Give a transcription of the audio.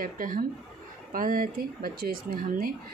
Chapter हम पढ़ रहे थे। बच्चों, इसमें हमने